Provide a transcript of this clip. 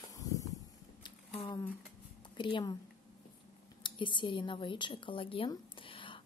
Крем из серии Novage Эколлаген.